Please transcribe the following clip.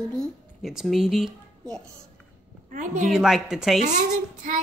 It's meaty? Yes. Do you like the taste?